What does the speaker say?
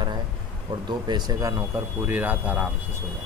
है और दो पैसे का नौकर पूरी रात आराम से सो जाता है।